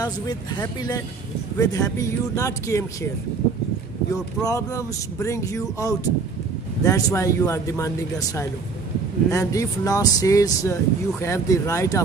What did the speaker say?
With happy you not came here. Your problems bring you out. That's why you are demanding asylum. And if law says you have the right of